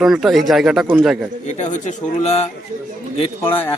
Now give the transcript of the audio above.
ঘটনাটা, এই জায়গাটা কোন জায়গায়? এটা হচ্ছে সরুলা গেটপাড়া।